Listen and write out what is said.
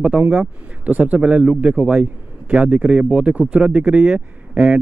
बताऊंगा। तो सबसे पहले लुक देखो भाई क्या दिख रही है, बहुत ही खूबसूरत दिख रही है। एंड।